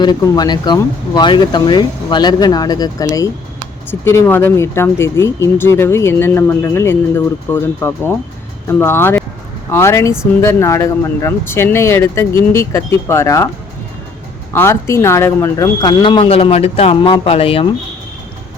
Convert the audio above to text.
அனைவருக்கும் வணக்கம். வாழ்க தமிழ், வளர்க நாடகக்கலை. சித்திரை மாதம் 8ஆம் தேதி இன்றிரவு எந்தெந்த மன்றங்கள் எந்தெந்த ஊருக்கு போகுதுன்னு பார்ப்போம். நம்ம ஆரணி சுந்தர் நாடக மன்றம் சென்னை அடுத்த கிண்டி கத்திப்பாரா. ஆர்த்தி நாடக மன்றம் கண்ணமங்கலம் அடுத்த அம்மாபாளையம்.